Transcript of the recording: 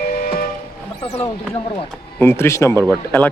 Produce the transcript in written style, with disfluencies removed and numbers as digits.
29 নম্বর word. 29 নম্বর word.